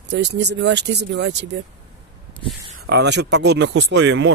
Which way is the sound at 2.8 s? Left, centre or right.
Right.